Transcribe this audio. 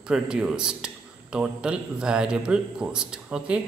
Produced, total variable cost. Okay.